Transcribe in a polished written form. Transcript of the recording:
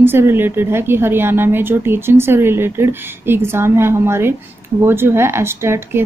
से रिलेटेड है कि हरियाणा में जो टीचिंग से रिलेटेड एग्ज़ाम है हमारे, वो जो है एसटेट के।